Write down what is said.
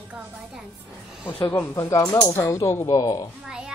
個嗰陣時。我細個唔瞓覺咩？我瞓好多㗎噃。唔係啊。